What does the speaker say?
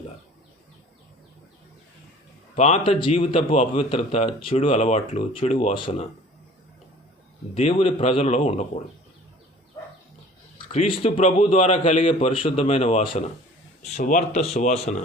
పాత జీవితపు అపవిత్రత, చెడు అలవాట్లు, చెడు వాసన దేవుని ప్రజలలో ఉండకూడదు. క్రీస్తు ప్రభు ద్వారా కలిగే పరిశుద్ధమైన వాసన, సువార్త సువాసన.